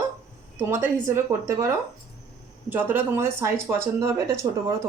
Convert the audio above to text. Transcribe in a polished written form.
তোমাদের হিসেবে করতে পারো, যতটা তোমাদের সাইজ পছন্দ হবে, এটা ছোটো বড়।